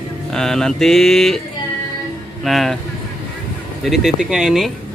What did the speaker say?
Nah, nanti, nah, jadi titiknya ini.